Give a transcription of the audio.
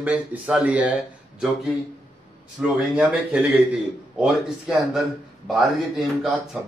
में हिस्सा लिया है जो कि स्लोवेनिया में खेली गई थी और इसके अंदर भारतीय टीम का